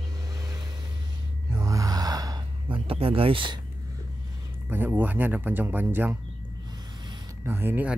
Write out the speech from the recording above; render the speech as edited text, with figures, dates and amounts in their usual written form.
Wah, mantap ya guys. Banyak buahnya dan panjang-panjang. Nah, ini